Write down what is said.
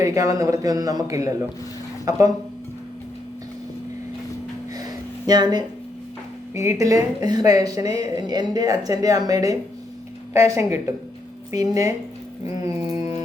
കഴിക്കാനുള്ള നിവൃത്തിയൊന്നും നമുക്കില്ലല്ലോ. അപ്പം ഞാൻ വീട്ടിൽ റേഷന് എന്റെ അച്ഛന്റെയും അമ്മയുടെയും റേഷൻ കിട്ടും. പിന്നെ.